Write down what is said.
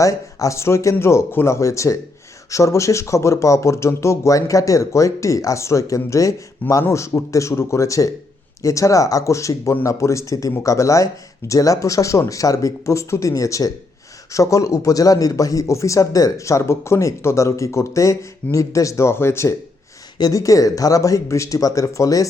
আশ্রয়কেন্দ্র খোলা হয়েছে। সর্বশেষ খবর পাওয়া পর্যন্ত গোয়াইনঘাটের কয়েকটি আশ্রয়কেন্দ্রে মানুষ উঠতে শুরু করেছে। এছাড়া আকস্মিক বন্যা পরিস্থিতি মোকাবেলায় জেলা প্রশাসন সার্বিক প্রস্তুতি নিয়েছে। সকল উপজেলা নির্বাহী অফিসারদের সার্বক্ষণিক তদারকি করতে নির্দেশ দেওয়া হয়েছে। এদিকে ধারাবাহিক বৃষ্টিপাতের ফলে।